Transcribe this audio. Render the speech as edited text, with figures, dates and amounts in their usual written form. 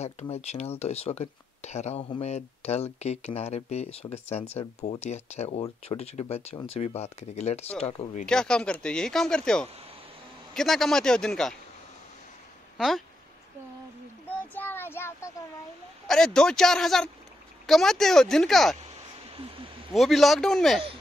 Back to my channel. तो इस वक्त ठहरा हूँ मैं डल के किनारे पे। इस वक्त सनसेट बहुत ही अच्छा है और छोटे छोटे बच्चे, उनसे भी बात करेंगे। Let's start our video. क्या काम करते हो? यही काम करते हो? कितना कमाते हो दिन का? हाँ? 2-4 हजार तो कमाई लेते। अरे 2-4 हजार कमाते हो दिन का, वो भी लॉकडाउन में?